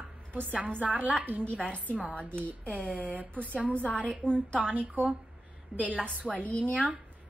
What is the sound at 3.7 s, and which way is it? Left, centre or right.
Speech, left.